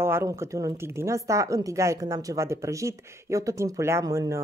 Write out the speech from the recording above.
Arunc câte un untic din ăsta în tigaie când am ceva de prăjit. Eu tot timpul le am în